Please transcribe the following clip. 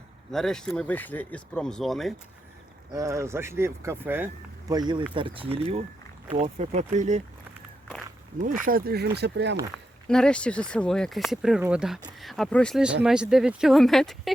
Нарешті ми вийшли із промзони, зайшли в кафе, поїли тортилью, кофе попили. Ну і зараз движемося прямо. Нарешті вже село якесь і природа. А пройшли ж майже 9 кілометрів.